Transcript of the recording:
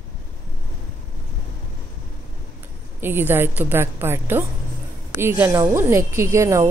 ಈಗ ಇದಾಯಿತು back part. ಈಗ ನಾವು ನೆಕ್ಕಿಗೆ ನಾವು